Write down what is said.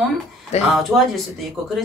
네. 좋아질 수도 있고. 그런.